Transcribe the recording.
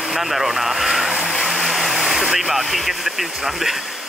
なんだろうな、ちょっと今金欠でピンチなんで。